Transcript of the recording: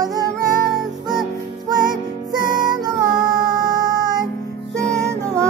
The restless waves in the line, in the line.